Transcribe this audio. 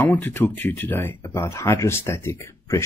I want to talk to you today about hydrostatic pressure.